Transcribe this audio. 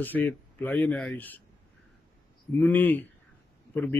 Gesê het, bly in die huis. Moenie probeer.